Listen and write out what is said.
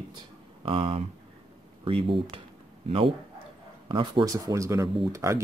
Reboot now, and of course the phone is going to boot again.